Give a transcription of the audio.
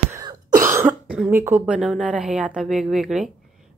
मी खूप बनवणार आहे आता वेगवेगळे.